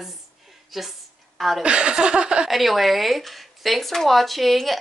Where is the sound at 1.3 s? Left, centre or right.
Centre.